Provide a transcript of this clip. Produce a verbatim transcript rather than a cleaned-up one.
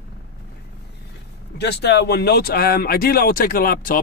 Just uh, one note, um, ideally I will take the laptop.